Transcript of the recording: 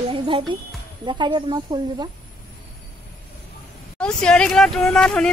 ভাইটি, দেখাই দিয়া তোমাৰ ফুলজোপা। চিঞৰি থাকিলেও তোৰ মাত শুনি।